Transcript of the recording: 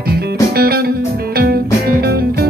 (no speech)